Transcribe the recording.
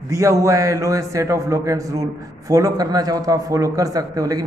दिया हुआ है lowest set of locants rule, follow करना चाहो तो आप फॉलो कर सकते हो, लेकिन।